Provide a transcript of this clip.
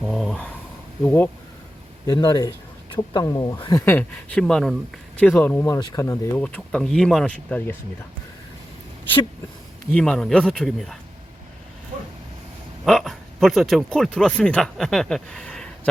요거 옛날에 촉당 뭐 10만원, 최소한 5만원씩 했는데 요거 촉당 2만원씩 따지겠습니다. 12만원 6촉입니다. 아, 벌써 지금 콜 들어왔습니다. 자,